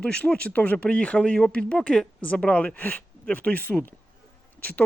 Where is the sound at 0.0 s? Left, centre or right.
Centre.